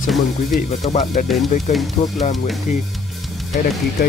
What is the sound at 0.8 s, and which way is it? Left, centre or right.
Speech, left.